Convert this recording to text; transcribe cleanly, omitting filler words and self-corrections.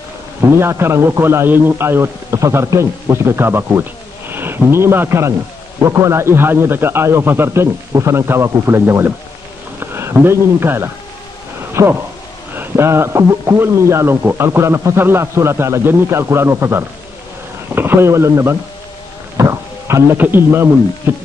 Niŋ i ye a karaŋ wo koolaa i ye ɲiŋ aayoo fasari teŋ, wo si ke kaabakuwo ti. Niŋ i maŋ a karaŋ, wo koolaa i haaɲita ka aayoo fasari teŋ, wo fanaŋ kaabakuu fulanjaŋo le mu. N be i ɲininkaa la fo kuwolu miŋ ye a loŋ ko Alkuraana fasarilaa soolata a la, janniŋ i ka Alkuraanoo fasari, fo i ye wo loŋ ne baŋ? هل لك إلمام في